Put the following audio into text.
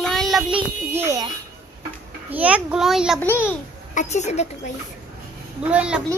Glow and lovely ये है, ये glow and lovely, अच्छे से देखो guys, glow and lovely.